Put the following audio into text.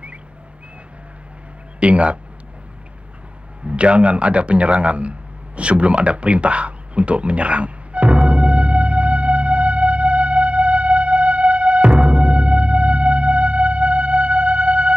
Ingat, jangan ada penyerangan sebelum ada perintah untuk menyerang.